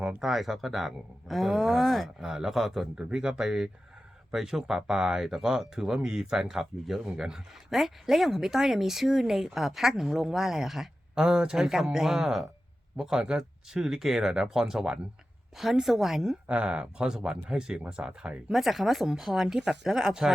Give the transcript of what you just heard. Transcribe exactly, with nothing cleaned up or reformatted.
หอมใต้เขาก็ดังแล้วก็ อ๋อ อ่าอ่าแล้วก็ส่วนส่วนพี่ก็ไปไปช่วงป่าปลาย แต่ก็ถือว่ามีแฟนคลับอยู่เยอะเหมือนกัน ไหมแล้วอย่างของพี่ต้อยเนี่ยมีชื่อในเอ่อภาคหนังลงว่าอะไรเหรอคะ เออใช้ หนังกลางแปลง คำว่าเมื่อก่อนก็ชื่อลิเกหน่อยนะพรสวรรค์ พรสวรรค์ อ่าพรสวรรค์ให้เสียงภาษาไทย มาจากคำว่าสมพรที่แบบแล้วก็เอาพ ใช่